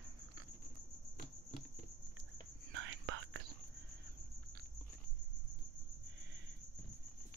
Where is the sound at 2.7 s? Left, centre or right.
Right.